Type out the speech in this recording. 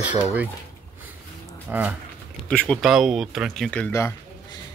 Pessoal, vem. Ah, tu escutar o tranquinho que ele dá.